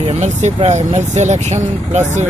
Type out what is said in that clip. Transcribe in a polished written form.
MLC election plus.